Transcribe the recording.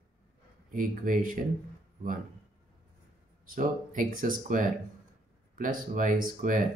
Equation 1. So x square plus y square.